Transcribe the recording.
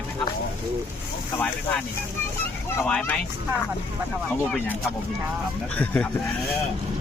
ถวายไหมผ้านี่ ถวายไหม ของผมเป็นอย่างครับผมเป็นอย่างครับแล้วครับเออ